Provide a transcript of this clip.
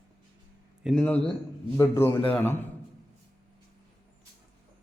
ഇനി നമുക്ക് ബെഡ്റൂമിന്റെ കാണാം.